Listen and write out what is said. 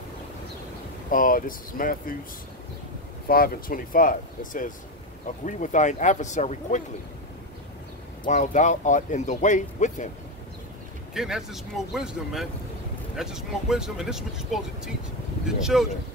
This is Matthew 5 and 25. It says, agree with thine adversary quickly, while thou art in the way with him. Again, that's just more wisdom, man. That's just more wisdom, and this is what you're supposed to teach your children.